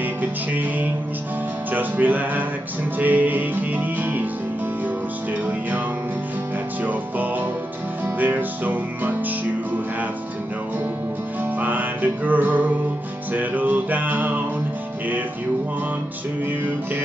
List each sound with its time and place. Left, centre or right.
0.2 s music: right
6.8 s music: right
11.6 s music: right